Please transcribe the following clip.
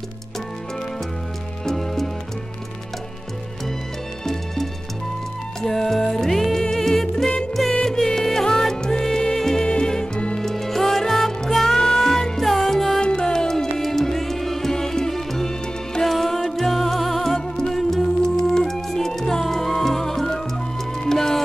Jerit rintih di hati, harapkan tangan membimbing, dada penuh cita.